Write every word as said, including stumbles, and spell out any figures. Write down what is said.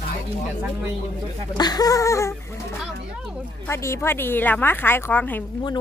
พอดีพอดีละมาขายของให้หมู่หนู